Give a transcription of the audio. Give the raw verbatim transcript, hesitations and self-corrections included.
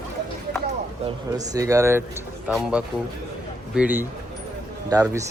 তারপরে সিগারেট, তাম্বাকু, বিড়ি, ডার্বি।